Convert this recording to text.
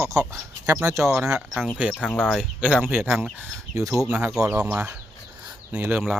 แคปหน้าจอนะฮะทางเพจทางไลน์เอ้ยทางเพจทาง YouTube นะฮะก็ลองมา นี่เริ่มล้าง